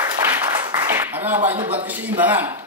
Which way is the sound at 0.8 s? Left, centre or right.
Centre.